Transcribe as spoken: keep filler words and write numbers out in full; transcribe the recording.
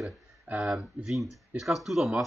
uh, vinte. Neste caso, tudo ao máximo.